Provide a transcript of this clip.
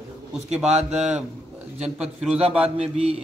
उसके बाद जनपद फिरोजाबाद में भी।